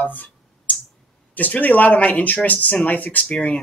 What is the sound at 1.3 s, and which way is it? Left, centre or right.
Speech, left.